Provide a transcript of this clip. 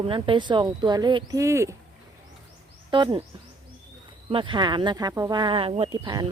นั้นไปส่งตัวเลขที่ ต้น มะขามนะคะ เพราะว่างวดที่ผ่าน